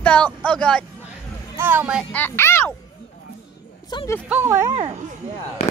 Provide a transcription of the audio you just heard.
Fell. Oh god. Ow, my, ow! Something just fell on my arm. Yeah.